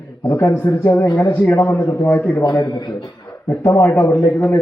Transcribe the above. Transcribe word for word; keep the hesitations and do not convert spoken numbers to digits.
അതൊക്കെ അനുസരിച്ച് അത് എങ്ങനെ ചെയ്യണമെന്ന് കൃത്യമായ തീരുമാനം എടുത്തിട്ട് വ്യക്തമായിട്ട് അവരിലേക്ക് തന്നെ.